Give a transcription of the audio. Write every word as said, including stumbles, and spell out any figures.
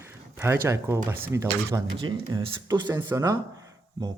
봐야지 알 것 같습니다. 어디서 왔는지. 예, 습도 센서나 뭐.